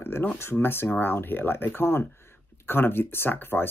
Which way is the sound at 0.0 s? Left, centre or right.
Left.